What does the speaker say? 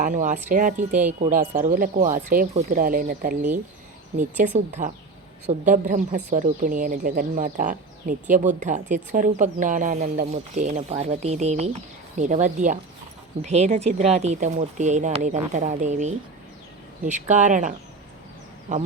తాను ఆశ్రయాతీత అయి కూడా సర్వులకు ఆశ్రయభూతురాలైన తల్లి, నిత్యశుద్ధ శుద్ధ బ్రహ్మస్వరూపిణి అయిన జగన్మాత, నిత్యబుద్ధ చిత్స్వరూప జ్ఞానానందమూర్తి అయిన పార్వతీదేవి, నిరవధ్య భేదచిద్రాతీతమూర్తి అయిన నిరంతరాదేవి, నిష్కారణ.